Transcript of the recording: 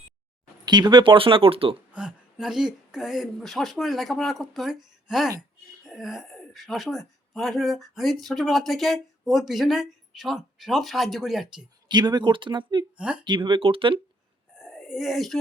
কিভাবে পড়াশোনা করতো? হ্যাঁ, নাকি সবসময় লেখাপড়া করতে হয়। হ্যাঁ, সবসময় পড়াশোনা। আমি ছোটোবেলা থেকে ওর পিছনে সব সাহায্য করে যাচ্ছি। কিভাবে করতেন আপনি? হ্যাঁ? কিভাবে করতেন? এই।